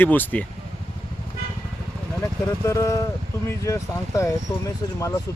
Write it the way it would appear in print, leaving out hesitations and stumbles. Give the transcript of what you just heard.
पोचते? नाही, खरं तर तुम्ही जे सांगताय तो मेसेज मला सुद्धा.